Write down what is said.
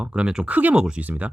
그러면 좀 크게 먹을 수 있습니다.